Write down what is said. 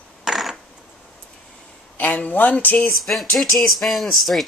And 1 teaspoon, 2 teaspoons, 3